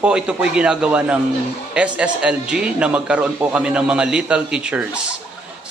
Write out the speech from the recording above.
Po, ito po'y ginagawa ng SSLG na magkaroon po kami ng mga little teachers.